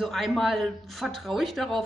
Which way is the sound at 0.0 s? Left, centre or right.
Centre.